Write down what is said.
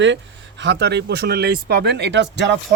হাতার এই পোষণের লেস পাবেন। এটা যারা।